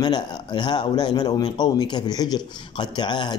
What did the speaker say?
الملأ من قومك في الحجر قد تعاهدوا.